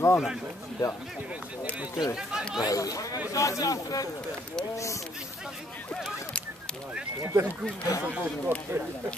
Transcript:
Ja. Oké.